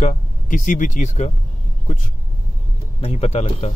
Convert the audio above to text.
का, किसी भी चीज़ का कुछ नहीं पता लगता।